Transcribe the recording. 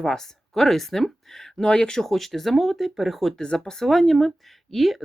Вас корисним. Ну а якщо хочете замовити, переходьте за посиланнями і.